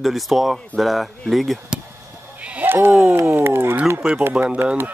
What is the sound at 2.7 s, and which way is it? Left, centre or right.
Speech, right.